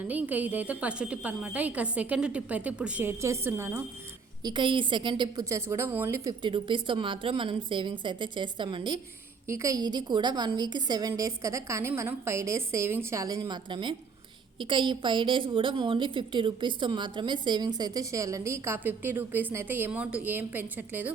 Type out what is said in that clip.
ఇంకా ఇదైతే first tip అనమాట. ఇక సెకండ్ టిప్ అయితే ఇప్పుడు షేర్ చేస్తున్నాను. ఇక ఈ సెకండ్ టిప్ వచ్చేసి కూడా ఓన్లీ 50 రూపీస్తో మాత్రం మనం సేవింగ్స్ అయితే చేస్తామండి. ఇక ఇది కూడా 1 వీక్ 7 డేస్ కదా, కానీ మనం 5 days savings challenge మాత్రమే. ఇక ఈ 5 డేస్ కూడా ఓన్లీ 50 రూపీస్తో మాత్రమే సేవింగ్స్ అయితే చేయాలండి. ఇక ఆ 50 రూపీస్ని అయితే అమౌంట్ ఏం పెంచట్లేదు.